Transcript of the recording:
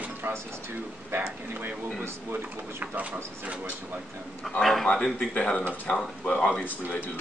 Process too, back anyway. What was your thought process there? What you like them? I didn't think they had enough talent, but obviously they do.